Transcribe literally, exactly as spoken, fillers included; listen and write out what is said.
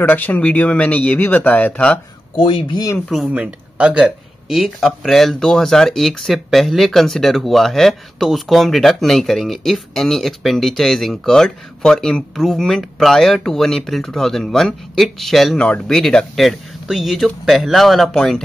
Introduction video में मैंने ये भी बताया था, कोई भी इंप्रूवमेंट अगर एक अप्रैल दो हज़ार एक से पहले कंसिडर हुआ है तो उसको हम डिडक्ट नहीं करेंगे। If any expenditure is incurred for improvement prior to one April two thousand one, it shall not be deducted. तो ये जो पहला वाला पॉइंट।